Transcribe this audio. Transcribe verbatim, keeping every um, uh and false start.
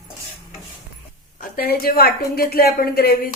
आता हे जे वाटून घेतलंय आपण ग्रेव्ही.